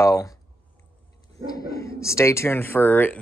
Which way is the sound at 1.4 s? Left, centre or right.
Left.